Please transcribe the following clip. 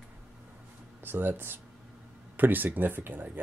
So that's pretty significant, I guess.